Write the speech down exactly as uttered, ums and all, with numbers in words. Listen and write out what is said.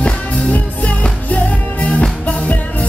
Darkness and journey, but then.